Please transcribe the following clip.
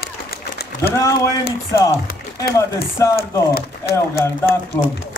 Bravo Emica, Ema De Sardo, evo ga naklon.